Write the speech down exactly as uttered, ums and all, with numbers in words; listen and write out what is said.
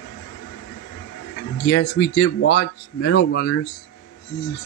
Yes, we did watch Metal Runners. Season